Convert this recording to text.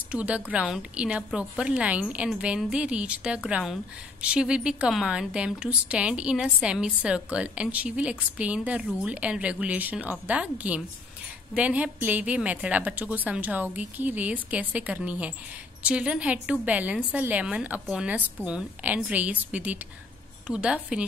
To the ground in a proper line, and when they reach the ground, she will be command them to stand in a semicircle and she will explain the rule and regulation of the game. Then है playway method. आप बच्चों को समझाओगी कि race कैसे करनी है। Children had to balance a lemon upon a spoon and race with it to the finish.